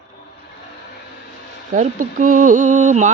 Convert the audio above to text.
கருப்புக்கு.